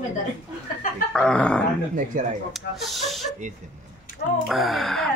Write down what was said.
Next year आएगा।